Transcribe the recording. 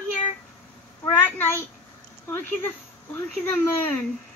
Here, we're at night. Look at the moon.